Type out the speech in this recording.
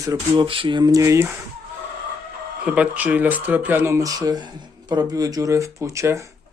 Zrobiło przyjemniej. Zobaczcie, ile styropianu myszy porobiły dziury w płycie.